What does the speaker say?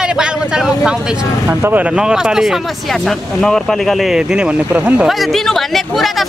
अहिले बालबच्चालाई म खुवाउँदैछु। अनि तपाईँहरूलाई नगरपालिकाले दिने भन्ने कुरा छ नि त। खै दिनु भन्ने कुरा त।